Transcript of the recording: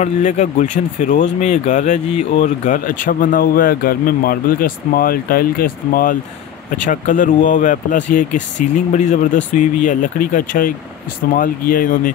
का गुलशन फ़िरोज़ में ये घर है जी और घर अच्छा बना हुआ है। घर में मार्बल का इस्तेमाल, टाइल का इस्तेमाल, अच्छा कलर हुआ हुआ है। प्लस ये कि सीलिंग बड़ी ज़बरदस्त हुई हुई है, लकड़ी का अच्छा इस्तेमाल किया है इन्होंने।